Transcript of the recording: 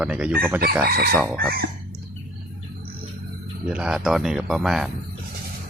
อนนี้ก็อยู่กับบรรยากาศเช้าๆ ครับ เวลาตอนนี้ก็ประมาณ